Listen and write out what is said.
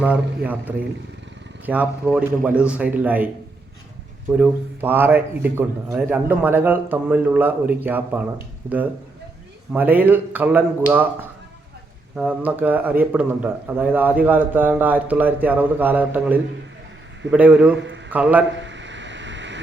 മൂന്നാർ യാത്രയിൽ ക്യാപ്പ് റോഡിന് വലതു സൈഡിലായി ഒരു പാറ ഇടുക്കുണ്ട്. അതായത് രണ്ട് മലകൾ തമ്മിലുള്ള ഒരു ക്യാപ്പാണ് ഇത്. മലയിൽ കള്ളൻ ഗുഹ എന്നൊക്കെ അറിയപ്പെടുന്നുണ്ട്. അതായത് ആദ്യകാലത്ത് 1960 കാലഘട്ടങ്ങളിൽ ഇവിടെ ഒരു കള്ളൻ.